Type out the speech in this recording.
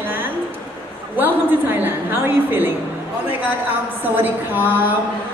Thailand. Welcome to Thailand. How are you feeling? Oh my God, สวัสดีครับ.